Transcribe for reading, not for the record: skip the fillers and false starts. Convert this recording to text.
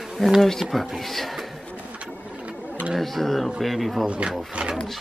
And there's the puppies. There's the little baby Vogelwolf.